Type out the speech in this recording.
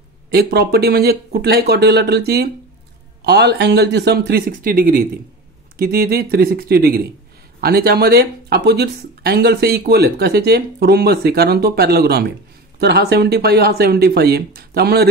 एक प्रॉपर्टी म्हणजे कुठल्याही क्वाड्रिलॅटरलची ऑल अँगलची सम 360 डिग्री येते. किती येते? 360 डिग्री. आणि त्यामध्ये अपोजिट अँगल्स हे इक्वल आहेत. कशाचे? रोम्बसचे, कारण तो पॅरलोग्राम आहे. तर हा 75, हा 75 आहे. त्यामुळे.